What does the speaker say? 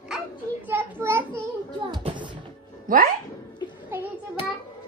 What?